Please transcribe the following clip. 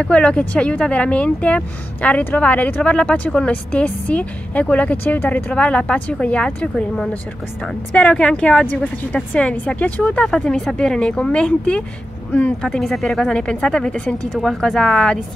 È quello che ci aiuta veramente a ritrovare la pace con noi stessi, è quello che ci aiuta a ritrovare la pace con gli altri e con il mondo circostante. Spero che anche oggi questa citazione vi sia piaciuta, fatemi sapere nei commenti, fatemi sapere cosa ne pensate, avete sentito qualcosa di